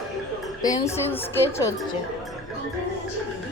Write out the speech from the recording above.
Pencil sketch হচ্ছে।